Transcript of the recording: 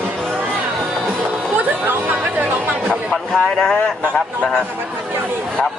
พูดถึงน้องมังก็เจอน้องมัง ครับผ่อนคลายนะฮะนะครับนะฮะ มาเที่ยวนี่ ครับ